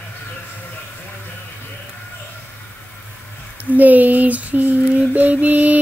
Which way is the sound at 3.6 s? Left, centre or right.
Right.